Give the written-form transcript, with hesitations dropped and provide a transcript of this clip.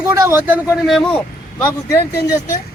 కూడా వద్దనుకొని మేము మాకు గ్రేడ్ చేంజ్ చేస్తే.